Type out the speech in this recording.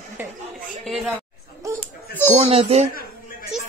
कोण आहे ते?